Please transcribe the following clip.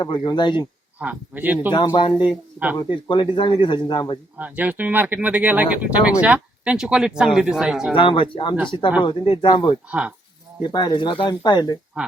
सीताफळ घेऊन जायची. म्हणजे त्यांनी जांब आणले सीताफळ, ते क्वालिटी चांगली दिसायची जांबाची. ज्यावेळेस तुम्ही मार्केटमध्ये गेला की तुमच्यापेक्षा त्यांची क्वालिटी चांगली दिसायची. जांबाची. आमची सीताफळ होती आणि ते जांब होते. ते पाहिले आता आम्ही पाहिलं.